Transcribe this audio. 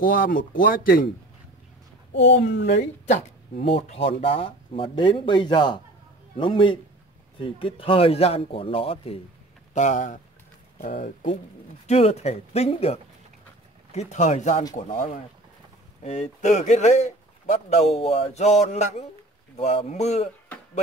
Qua một quá trình ôm lấy chặt một hòn đá mà đến bây giờ nó mịn thì cái thời gian của nó thì ta cũng chưa thể tính được cái thời gian của nó. Từ cái rễ bắt đầu do nắng và mưa.